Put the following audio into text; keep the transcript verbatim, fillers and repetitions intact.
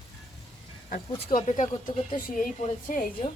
আর পুচকে অপেক্ষা করতে করতে শুয়েই পড়েছে, এই যে।